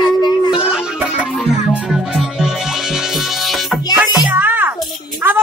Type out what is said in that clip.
அவ.